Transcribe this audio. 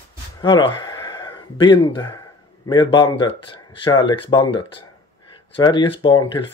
Här då. Bind med bandet, kärleksbandet. Sveriges barn till.